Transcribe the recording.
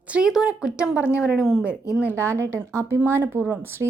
ശ്രീതുവിനെ കുറ്റം പറഞ്ഞവരുടെ മുമ്പിൽ ഇന്ന് ലാലേട്ടൻ അഭിമാനപൂർവ്വം.